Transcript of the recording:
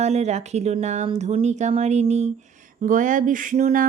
রাখিল নাম ধনী কামারিনী। গয়া বিষ্ণু নাম।